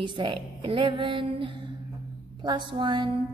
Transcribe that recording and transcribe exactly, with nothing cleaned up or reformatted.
We say eleven plus one.